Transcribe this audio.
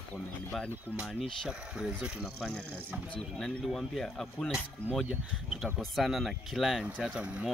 Comment mbaya, ni kumaanisha Prezzo tunafanya kazi nzuri, na niliwaambia hakuna siku moja tutakosana na client hata mmoja.